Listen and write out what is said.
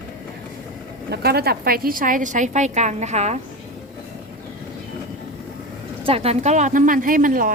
แล้วก็ระดับไฟที่ใช้จะใช้ไฟกลางนะคะ จากนั้นก็รอน้ำมันให้มันร้อน